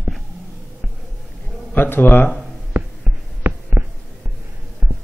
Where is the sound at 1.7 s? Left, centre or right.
Left.